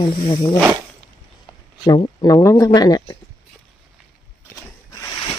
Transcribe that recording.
Là thế này. Nóng, nóng lắm các bạn ạ.